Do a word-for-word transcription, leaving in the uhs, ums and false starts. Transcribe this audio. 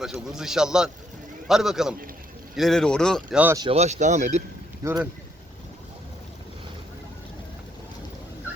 Oluruz inşallah. Hadi bakalım. İleri doğru yavaş yavaş devam edip görelim.